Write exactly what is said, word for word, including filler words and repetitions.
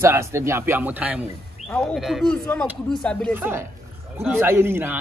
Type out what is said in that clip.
Sɛ bi apia mo time o. Awo Kudus mama Kudus abere se. Kudus ayɛ ne nyinaa.